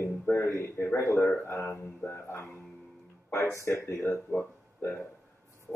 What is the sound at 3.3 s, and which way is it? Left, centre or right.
Speech, left.